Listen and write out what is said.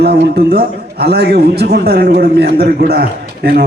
ఎలా ఉంటుందో అలాగే ఉంచుకుంటానని కూడా మీ అందరికి కూడా నేను.